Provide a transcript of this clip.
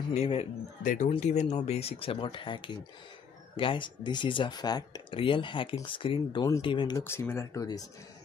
They don't even know basics about hacking. Guys, this is a fact. Real hacking screen don't even look similar to this.